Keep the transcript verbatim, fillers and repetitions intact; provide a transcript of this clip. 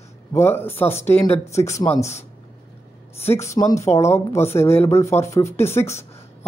were sustained at six months. Six-month follow-up was available for fifty-six.